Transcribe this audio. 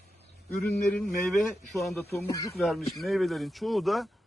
Ürünlerin meyve, şu anda tomurcuk vermiş meyvelerin çoğu da